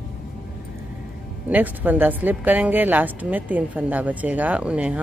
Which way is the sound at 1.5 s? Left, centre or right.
Centre.